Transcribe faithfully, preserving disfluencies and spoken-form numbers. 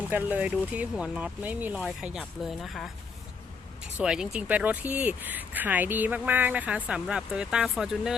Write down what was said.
กันเลยดูที่หัวน็อตไม่มีรอยขยับเลยนะคะ สวยจริงๆ เป็นรถที่ขายดีมากๆนะคะสำหรับ Toyota Fortuner.